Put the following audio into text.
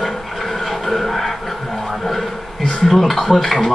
Come on. These little clips are